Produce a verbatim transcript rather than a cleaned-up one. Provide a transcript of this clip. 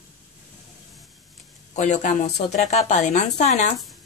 Colocamos otra capa de manzanas.